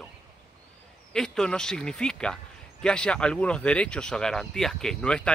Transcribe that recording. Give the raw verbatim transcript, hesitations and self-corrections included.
Esto no significa que haya algunos derechos o garantías que no están